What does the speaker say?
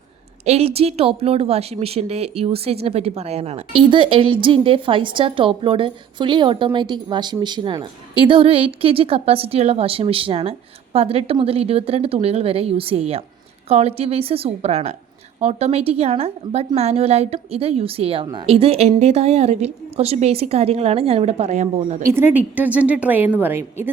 LG top load washing മെഷീന്റെ യൂസേജിനെ പറ്റി പറയാനാണ്. ഇത് എൽജിന്റെ 5 star top load fully automatic washing മെഷീനാണ്. ഇതൊരു 8 kg കപ്പാസിറ്റിയുള്ള വാഷിംഗ് മെഷീനാണ്. 18 മുതൽ 22 തുണികൾ വരെ യൂസ് ചെയ്യാം. ക്വാളിറ്റി വൈസ് സൂപ്പറാണ്. ഓട്ടോമാറ്റിക് ആണ്, ബട്ട് മാനുവലായിട്ടും ഇത് യൂസ് ചെയ്യാവുന്നതാണ്. ഇത് എന്റേതായ അറിവിൽ കുറച്ച് ബേസിക് കാര്യങ്ങളാണ് ഞാനിവിടെ പറയാൻ പോകുന്നത്. ഇതിന് ഡിറ്റർജൻറ്റ് ട്രേ എന്ന് പറയും. ഇത്.